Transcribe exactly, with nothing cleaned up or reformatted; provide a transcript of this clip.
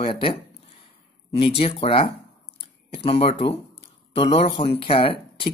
ইয়াতে নিজে কৰা। এক নম্বৰটো, তলৰ সংখ্যাৰ ঠিক।